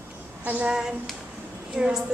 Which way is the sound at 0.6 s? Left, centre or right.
Centre.